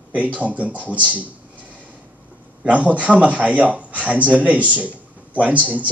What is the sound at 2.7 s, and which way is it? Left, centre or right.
A man's voice, right.